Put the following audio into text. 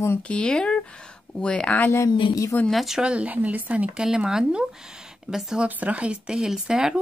Care وأعلى من ال Avon Natural اللي إحنا لسه هنتكلم عنه، بس هو بصراحة يستاهل سعره.